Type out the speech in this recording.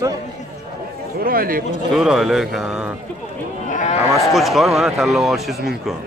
4 oylik. 4 oylik, ha. Hammasi qo'chqor, mana tanlab olishingiz mumkin.